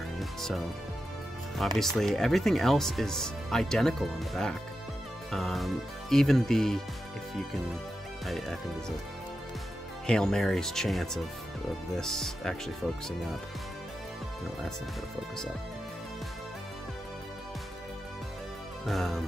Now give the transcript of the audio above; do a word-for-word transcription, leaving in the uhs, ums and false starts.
Right, so obviously everything else is identical on the back. Um, even the, if you can, I, I think there's a Hail Mary's chance of, of this actually focusing up. No, that's not gonna focus up. Um,